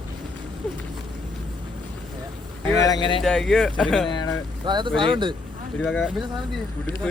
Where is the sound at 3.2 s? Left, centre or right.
Centre.